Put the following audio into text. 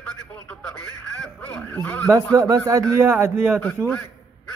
بس لا، بس عد لي إياها، عد لي إياها تشوف.